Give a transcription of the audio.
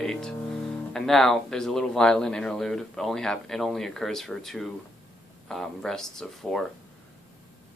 8. And now there's a little violin interlude, but it only occurs for two rests of 4.